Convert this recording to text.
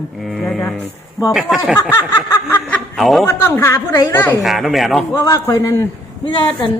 เดี๋ยวๆ บอกว่า เอา บ่ต้องหาผู้ใดเลย บ่ต้องหาเนาะแม่เนาะ ว่าข่อยนั่นมีแต่อัน